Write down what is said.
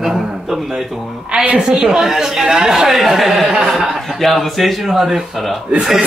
多分ないと思うよ。怪しい本とか。ないないない。いや、もう青春派だから。